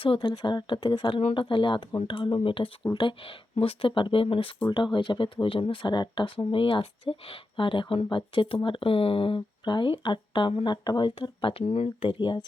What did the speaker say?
তাহলে 8:30 থেকে 9:30, তাহলে আধ ঘন্টা হলেও মেয়েটা স্কুলটায় বসতে পারবে, মানে স্কুলটা হয়ে যাবে। তো ওই জন্য 8:30টার সময়ই আসছে। আর এখন বাজছে তোমার প্রায় 8টা, মানে 8টা বাজতে আর 5 মিনিট দেরি আছে।